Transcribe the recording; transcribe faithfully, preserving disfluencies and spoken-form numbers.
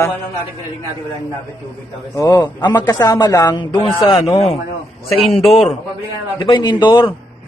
Lang natin, pinalik natin, wala nang rubber tubing. Tapos, Oo, ang magkasama lang doon sa ano, sa indoor. Di ba yung indoor?